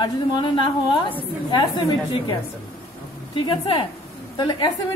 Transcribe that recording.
আর যদি মনে না হওয়া অ্যাসিমেট্রিক্যাল। ঠিক আছে? তাহলে।